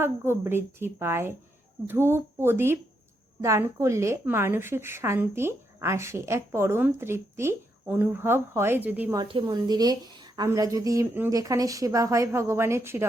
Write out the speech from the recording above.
ভাগ্য বৃদ্ধি পায়। ধূপ প্রদীপ দান করলে মানসিক শান্তি আসে, এক পরম তৃপ্তি অনুভব হয়। যদি মঠে মন্দিরে আমরা যদি যেখানে সেবা হয় ভগবানের।